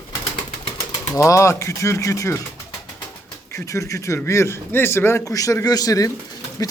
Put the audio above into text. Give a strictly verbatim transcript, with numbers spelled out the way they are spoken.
Aa, kütür kütür. Kütür kütür bir. Neyse, ben kuşları göstereyim. Bir